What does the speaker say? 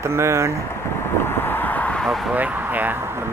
The moon. Hopefully, yeah. The